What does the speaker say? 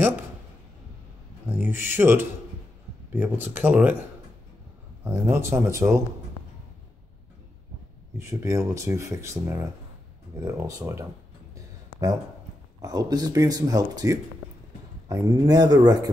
Up, and you should be able to colour it, and in no time at all you should be able to fix the mirror and get it all sorted out. Now, I hope this has been some help to you. I never recommend